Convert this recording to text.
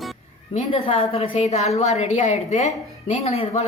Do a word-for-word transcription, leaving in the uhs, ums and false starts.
மீந்த சாதத்தில் செய்த அல்வா ரெடி ஆகிடுது. நீங்களும் இது போல்.